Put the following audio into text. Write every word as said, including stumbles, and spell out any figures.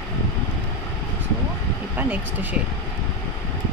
So இப்போ next shade.